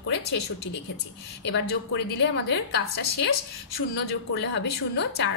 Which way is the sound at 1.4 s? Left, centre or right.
Left.